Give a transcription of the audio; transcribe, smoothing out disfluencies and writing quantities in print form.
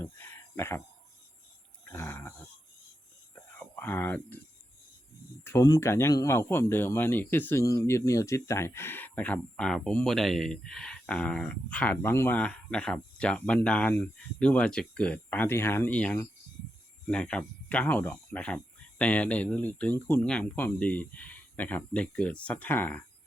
นะครับ ผมก็ยังเว้าความเดิมว่านี่คือสิ่งยึดเหนี่ยวจิตใจนะครับ ผมบ่ได้คาดหวังว่านะครับ จะบันดาลหรือว่าจะเกิดปาฏิหาริย์อิหยังนะครับกับเฮาดอกนะครับ แต่ได้ระลึกถึงคุณงามความดีนะครับ ได้เกิดศรัทธา